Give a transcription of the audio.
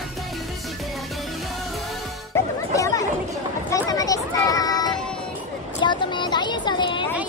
お疲れ様でした。八乙女大優勝です。